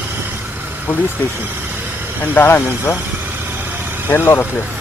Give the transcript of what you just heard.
Police station. And Dada means a hill or a cliff.